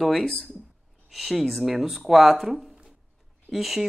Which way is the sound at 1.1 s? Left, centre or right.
Centre.